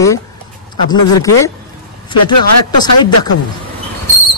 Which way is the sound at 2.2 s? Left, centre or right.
Left.